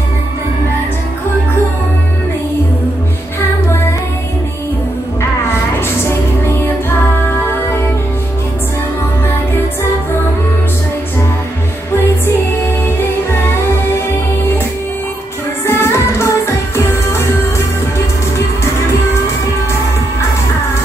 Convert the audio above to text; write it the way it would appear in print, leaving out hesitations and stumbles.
มันเป็นแรงจนควบคุมไม่อยู่ห้ามไว้ไม่อยู่ Taking me apart แค่เธอมองมาก็แทบล้มช่วยจับไว้ทีได้ไหม 'Cause I love boys like you.